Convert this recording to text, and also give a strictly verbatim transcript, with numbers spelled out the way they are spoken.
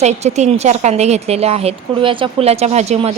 साईजचे तीन चार कांदे घेतलेले आहेत. कुडव्याच्या फुलाच्या भाजीमध्ये.